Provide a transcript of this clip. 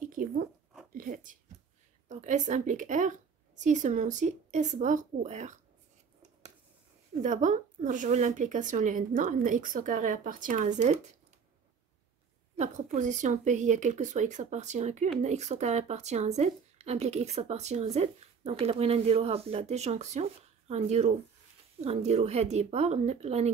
Équivaut لهادي. Donc S implique R si seulement si S barre ou R. دابا نرجعوا l'implication اللي عندنا. عندنا x au carré appartient à Z. La proposition P هي quel que soit x appartient à Q. عندنا x au carré appartient à Z implique x appartient à Z. Donc الا بغينا نديروها ب la disjonction، غنديرو هادي barre. La.